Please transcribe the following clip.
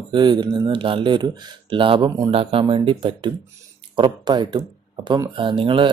ഇതിൽ നിന്ന് നല്ലൊരു ലാഭം ഉണ്ടാക്കാൻ വേണ്ടി പറ്റും ഉറപ്പായിട്ടും. അപ്പം നിങ്ങൾ.